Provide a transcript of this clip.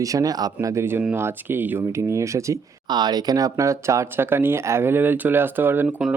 পজিশনে আপনাদের জন্য আজকে এই জমিটি নিয়ে এসেছি। আর এখানে আপনারা চার চাকা নিয়ে অ্যাভেলেবেল চলে আসতে পারবেন, কোনো।